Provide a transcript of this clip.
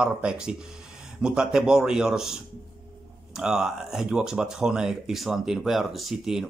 Tarpeeksi. Mutta The Warriors, he juoksevat Honey Islandin, We Are the Cityin.